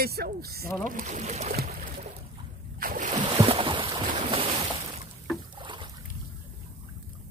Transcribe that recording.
Jesus! Nahulog?